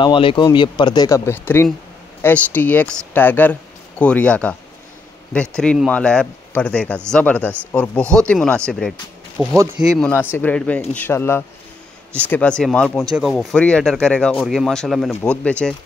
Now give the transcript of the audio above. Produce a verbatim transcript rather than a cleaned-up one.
अस्सलाम। ये पर्दे का बेहतरीन H T x tiger Korea का बेहतरीन माल है पर्दे का, ज़बरदस्त और बहुत ही मुनासिब रेट, बहुत ही मुनासिब रेट में इंशाल्लाह जिसके पास ये माल पहुंचेगा वो फ्री ऑर्डर करेगा। और ये माशाल्लाह मैंने बहुत बेचे।